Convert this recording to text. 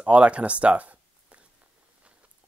All that kind of stuff.